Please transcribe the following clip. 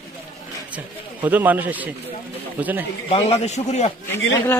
Accá, hodún manúic aiccé, buijjó né? Bangladesh, cúkuriya.